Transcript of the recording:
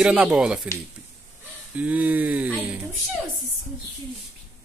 Mira na bola, Felipe. Aí tem chances com o Felipe.